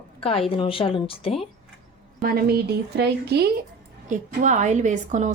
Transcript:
ఒక్క 5 నిమిషాలు ఉంచితే మనం ఈ డీప్ ఫ్రైకి ఎక్కువ ఆయిల్ వేసుకొని.